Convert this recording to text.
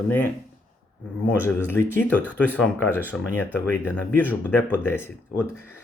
Вони може взлетіти. От хтось вам каже, що монета вийде на біржу, буде по 10. От.